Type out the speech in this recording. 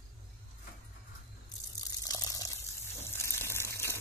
(no speech)